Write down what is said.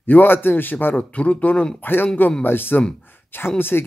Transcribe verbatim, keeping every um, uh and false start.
이와 같은 것이 바로 두루도는 화염검 말씀 창세기.